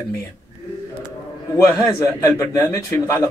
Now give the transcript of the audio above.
التنمية. وهذا البرنامج فيما يتعلق.